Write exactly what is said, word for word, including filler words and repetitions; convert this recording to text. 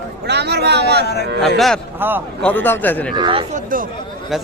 ওটা আমার ভাই, আমার। আপনার? হ্যাঁ। কত দাম চাইছেন এটা? চোদ্দ।